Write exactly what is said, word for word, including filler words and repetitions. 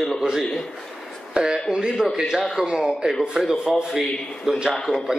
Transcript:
Dirlo così, eh, un libro che Giacomo e Goffredo Fofi, Don Giacomo